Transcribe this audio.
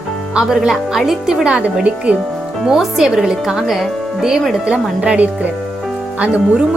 அவர்களை அழித்து விடாதபடிக்கு மோசே அவர்களுக்காக தேவனிடத்துல மன்றாடி இருக்கிறார். அந்த.